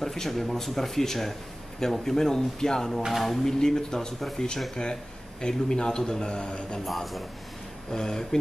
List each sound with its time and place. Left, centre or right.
0.0 s speech: centre
3.1 s speech: centre
3.4 s a man's voice: centre
6.8 s speech: centre
7.9 s speech: centre